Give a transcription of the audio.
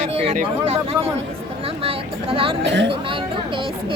ధర్నా నిర్వహిస్తున్నాం. మా యొక్క ప్రధానమైన డిమాండ్ పే.